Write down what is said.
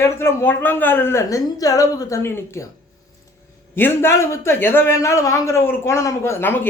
இடத்துல முழங்கால் இல்லை, நெஞ்ச அளவுக்கு தண்ணி நிற்கும். இருந்தாலும் விற்ற எதை வேணாலும் வாங்குற ஒரு கோணம் நமக்கு.